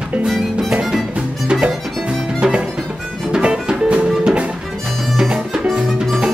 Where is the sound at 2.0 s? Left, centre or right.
Right.